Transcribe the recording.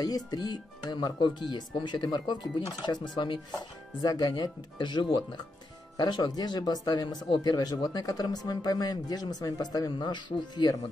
Есть три морковки есть. С помощью этой морковки будем сейчас мы с вами загонять животных. Хорошо, где же поставим... О, первое животное, которое мы с вами поймаем. Где же мы с вами поставим нашу ферму?